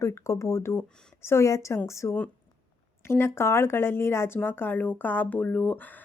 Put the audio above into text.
ಇಟ್ಕೋಬೋದು. Soya chunks, ಇನ್ನು ಕಾಳುಗಳಲ್ಲಿ ರಾಜ್ಮಾ ಕಾಳು, ಕಾಬೂಲು.